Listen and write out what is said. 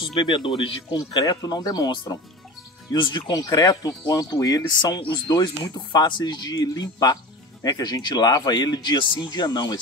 Os bebedouros de concreto não demonstram. E os de concreto, quanto eles, são os dois muito fáceis de limpar, né? Que a gente lava ele dia sim, dia não.